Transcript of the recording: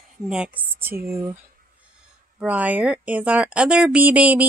Next to Briar is our other bee baby.